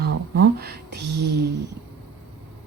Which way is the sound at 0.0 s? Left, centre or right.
Right.